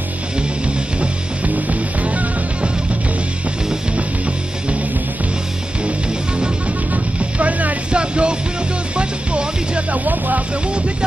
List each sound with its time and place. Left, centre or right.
1.0 s music: right
6.9 s music: right
10.0 s a sound: right